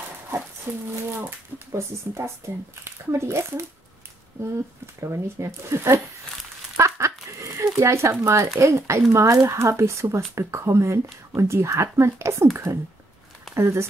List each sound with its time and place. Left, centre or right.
0.7 s speech: right
1.7 s speech: right
5.0 s speech: right
6.8 s crumpling: right
8.5 s speech: right
12.7 s speech: right
13.6 s speech: right